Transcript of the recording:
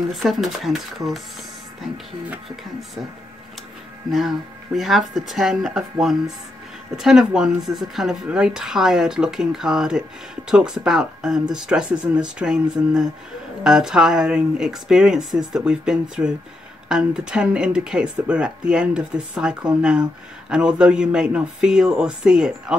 The Seven of Pentacles, thank you for Cancer. Now we have the Ten of Wands. The Ten of Wands is a kind of very tired looking card. It talks about the stresses and the strains and the tiring experiences that we've been through. And the 10 indicates that we're at the end of this cycle now. And although you may not feel or see it,